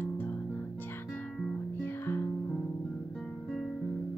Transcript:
Diana Monia.